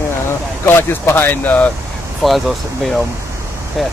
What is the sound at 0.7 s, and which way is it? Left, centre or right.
Speech, left.